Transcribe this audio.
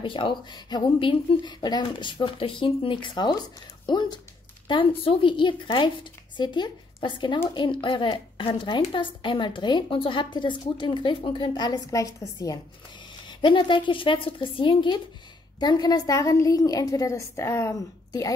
Ich auch herumbinden, weil dann schwirrt euch hinten nichts raus. Und dann, so wie ihr greift, seht ihr, was genau in eure Hand reinpasst, einmal drehen und so habt ihr das gut im Griff und könnt alles gleich dressieren. Wenn der Teig hier schwer zu dressieren geht, dann kann es daran liegen, entweder dass die Eier